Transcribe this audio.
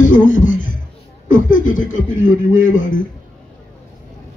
Weebale Dr. Jose Chameleone, weebale.